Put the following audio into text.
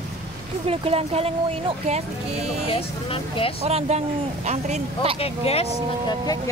Iki gula-gulang galeng inuk, guys, iki. Guys, tenan, guys. Ora ndang antri entek. Oke, guys, negake.